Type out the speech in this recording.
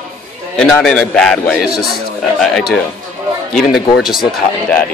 And not in a bad way, it's just, I do. Even the gorgeous look hot in daddy.